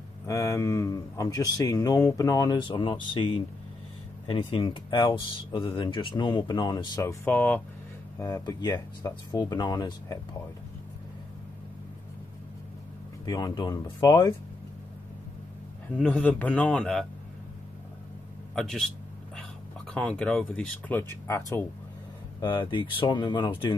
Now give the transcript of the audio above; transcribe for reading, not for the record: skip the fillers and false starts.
I'm just seeing normal bananas. I'm not seeing anything else other than just normal bananas so far. But yeah, so that's 4 bananas het pied. Behind door number 5, another banana. I can't get over this clutch at all. The excitement when I was doing